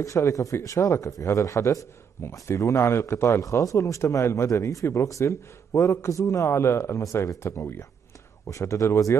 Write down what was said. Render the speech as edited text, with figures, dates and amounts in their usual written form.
شارك في هذا الحدث ممثلون عن القطاع الخاص والمجتمع المدني في بروكسل، ويركزون على المسائل التنموية. وشدد الوزير.